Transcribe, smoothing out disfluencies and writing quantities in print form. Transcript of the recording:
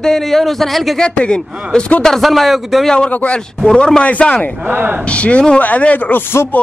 Daynayo inuusan xilka ka tegin isku darsan maayo guddoomiyaha warka ku celsha. Warwar ma haysaane, Shiinuhu adeeg cusub.